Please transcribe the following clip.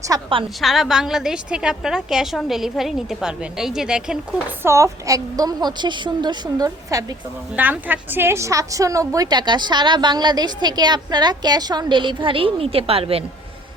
56। সারা বাংলাদেশ থেকে আপনারা cash on delivery নিতে পারবেন। এই যে দেখেন, খুব সফট, একদম হচ্ছে সুন্দর সুন্দর ফ্যাব্রিক। দাম থাকছে 790 টাকা। সারা বাংলাদেশ থেকে আপনারা cash on delivery নিতে পারবেন।